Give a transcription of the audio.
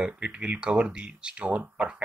It will cover the stone perfectly.